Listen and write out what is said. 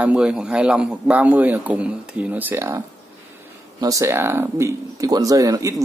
20 hoặc 25 hoặc 30 là cùng thì nó sẽ bị cái cuộn dây này nó ít.